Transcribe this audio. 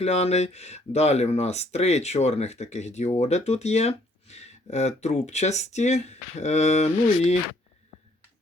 Далі в нас три чорних таких діоди тут є. Трубчасті. Ну і